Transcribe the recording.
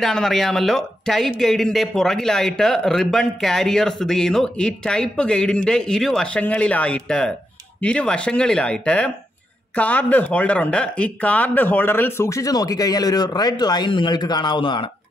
ആണെന്നറിയാമല്ലോ. Type ഗൈഡിന്റെ പുറകിലായിട്ട് ribbon carrier സ്ഥിതി ചെയ്യുന്നു. ഈ ടൈപ്പ് ഗൈഡിന്റെ ഇരുവശങ്ങളിലായിട്ട് കാർഡ് ഹോൾഡർ ഉണ്ട്. ഈ കാർഡ് ഹോൾഡറിൽ സൂക്ഷിച്ചു നോക്കിക്കഴിഞ്ഞാൽ ഒരു റെഡ് ലൈൻ നിങ്ങൾക്ക് കാണാവുന്നതാണ്.